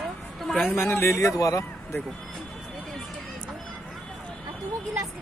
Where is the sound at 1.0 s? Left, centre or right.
Left.